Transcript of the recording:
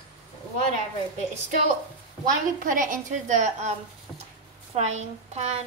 Whatever, but it's still, when we put it into the frying pan.